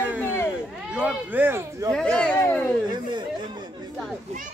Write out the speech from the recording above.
You are blessed. You are blessed. Amen. Amen. Amen.